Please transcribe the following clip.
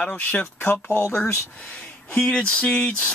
Auto shift cup holders, heated seats.